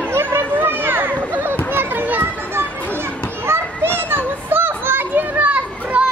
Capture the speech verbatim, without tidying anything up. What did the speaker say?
Не пробивай, метра нет. Мартына Усова один раз.